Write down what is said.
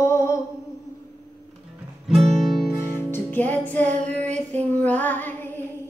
To get everything right.